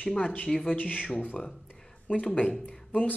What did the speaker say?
Estimativa de chuva. Muito bem, vamos